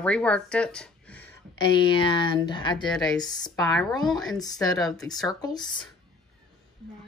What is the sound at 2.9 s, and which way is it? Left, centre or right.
Speech, centre.